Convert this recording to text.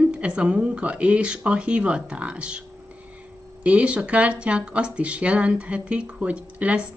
Ez a munka és a hivatás. És a kártyák azt is jelenthetik, hogy lesz.